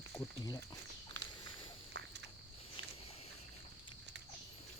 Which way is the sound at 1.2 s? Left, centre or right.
Right.